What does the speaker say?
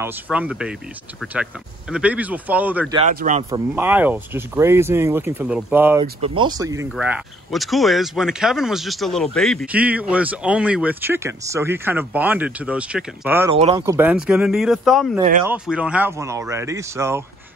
From the babies to protect them. And the babies will follow their dads around for miles, just grazing, looking for little bugs, but mostly eating grass. What's cool is when Kevin was just a little baby, he was only with chickens. So he kind of bonded to those chickens. But old Uncle Ben's gonna need a thumbnail if we don't have one already. So